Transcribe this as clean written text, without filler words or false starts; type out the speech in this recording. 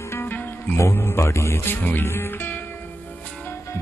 মন বাড়িয়ে ছুঁই।